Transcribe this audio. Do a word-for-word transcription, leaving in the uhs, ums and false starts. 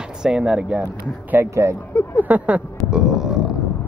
Saying that again. Keg keg.